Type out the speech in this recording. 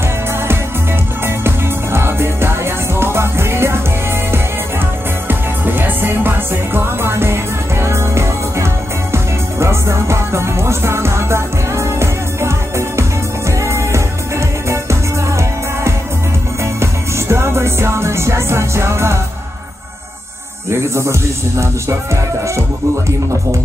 Обретая снова крылья, если босиком они, просто потому что надо. Чтобы все начать сначала. Двигаться по жизни надо, чтоб как-то, чтобы было им на пол.